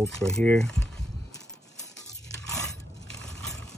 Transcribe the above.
Bolts right here.